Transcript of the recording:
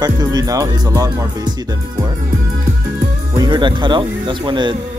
Effectively now is a lot more bassy than before. When you heard that cutout, that's when it